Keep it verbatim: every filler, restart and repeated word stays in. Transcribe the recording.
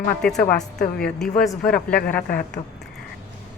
मातेचं वास्तव्य दिवसभर आपल्या घरात राहतं.